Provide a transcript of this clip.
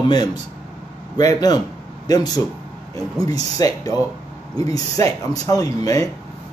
Mims. Grab them two. And we be set, dog. We be set. I'm telling you, man.